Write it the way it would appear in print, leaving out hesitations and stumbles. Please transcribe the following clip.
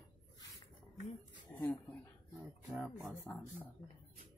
क्या परेशान कर।